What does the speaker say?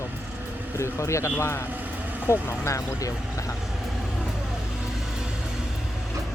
หรือเขาเรียกกันว่าโคกหนองนาโมเดลนะครับ